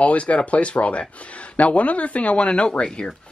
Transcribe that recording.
Always got a place for all that. Now, one other thing I want to note right here.